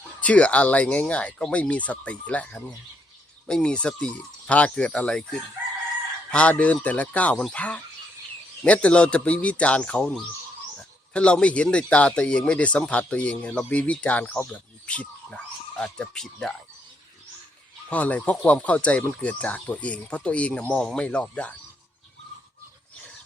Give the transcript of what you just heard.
เชื่ออะไรง่าย ๆ ก็ไม่มีสติแล้วครับเนี่ย ไม่มีสติพาเกิดอะไรขึ้น พาเดินแต่ละก้าวมันพลาด แม้แต่เราจะไปวิจารณ์เขานี่ ถ้าเราไม่เห็นด้วยตาตัวเองไม่ได้สัมผัสตัวเองเนี่ยเราไปวิจารณ์เขาแบบนี้ผิดนะอาจจะผิดได้ เพราะอะไรเพราะความเข้าใจมันเกิดจากตัวเอง เพราะตัวเองนะมองไม่รอบด้าน